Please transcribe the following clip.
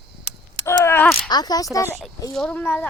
Arkadaşlar, yorumlarda.